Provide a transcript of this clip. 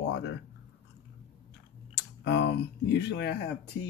Water. Usually I have tea.